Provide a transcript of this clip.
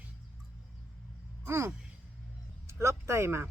Love thyme.